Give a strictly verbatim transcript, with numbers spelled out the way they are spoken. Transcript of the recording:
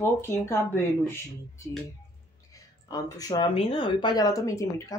Pouquinho cabelo, gente. Ela não puxou a mim, não. E o pai dela também tem muito cabelo.